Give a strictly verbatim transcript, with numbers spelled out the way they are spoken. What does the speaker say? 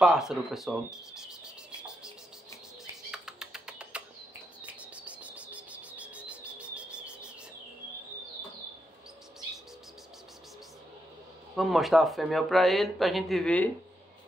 Pássaro, pessoal. Vamos mostrar a fêmea para ele, pra gente ver.